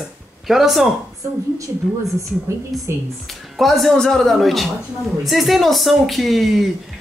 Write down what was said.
Que horas são? São 22h56. Quase 11 horas da noite. Ótima noite. Vocês têm noção que